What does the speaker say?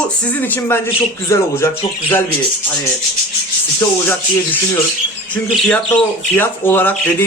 Sizin için bence çok güzel olacak. Çok güzel bir hani site olacak diye düşünüyorum. Çünkü fiyat olarak dediğim